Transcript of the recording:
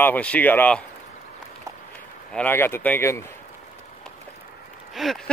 Off when she got off. And I got to thinking,